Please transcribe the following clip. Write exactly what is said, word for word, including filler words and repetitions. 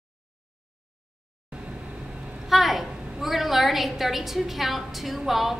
Hi, we're going to learn a thirty-two count two-wall